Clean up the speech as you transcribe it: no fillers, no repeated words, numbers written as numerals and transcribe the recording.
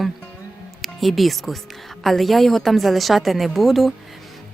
гібіскус. Але я його там залишати не буду.